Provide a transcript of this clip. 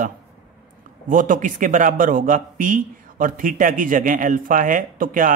वो तो किसके बराबर होगा, P, और थीटा की जगह अल्फा है, तो क्या।